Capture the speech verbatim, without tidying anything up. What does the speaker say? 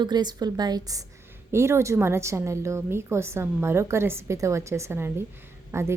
Graceful Bites. ఈరోజు మన ఛానల్లో మీకోసం మరొక రెసిపీతో వచ్చేసానండి. అది.